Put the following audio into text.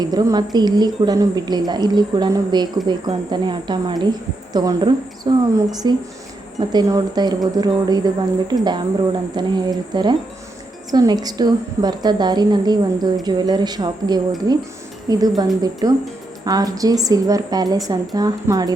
ಇದ್ದರು. ಮತ್ತು ಇಲ್ಲಿ ಕೂಡ ಬಿಡಲಿಲ್ಲ, ಇಲ್ಲಿ ಕೂಡ ಬೇಕು ಬೇಕು ಅಂತಲೇ ಹಠ ಮಾಡಿ ತೊಗೊಂಡ್ರು. ಸೊ ಮುಗಿಸಿ ಮತ್ತು ನೋಡ್ತಾ ಇರ್ಬೋದು ರೋಡ್, ಇದು ಬಂದುಬಿಟ್ಟು ಡ್ಯಾಮ್ ರೋಡ್ ಅಂತಲೇ ಹೇಳ್ತಾರೆ. ಸೊ ನೆಕ್ಸ್ಟು ಬರ್ತಾ ದಾರಿನಲ್ಲಿ ಒಂದು ಜ್ಯುವೆಲರಿ ಶಾಪ್ಗೆ ಹೋದ್ವಿ. ಇದು ಬಂದುಬಿಟ್ಟು RJ silver palace ಅಂತ ಮಾಡಿ.